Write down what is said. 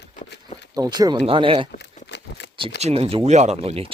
똥 치우면 나네. 직진은 누구야 알았노니?